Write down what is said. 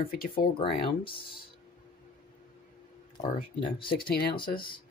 54 grams, or, you know, 16 ounces.